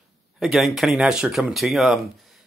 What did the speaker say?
Hey gang, Kenny Nash here coming to you.